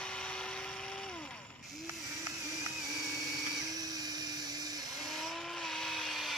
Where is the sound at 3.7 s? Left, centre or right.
Right.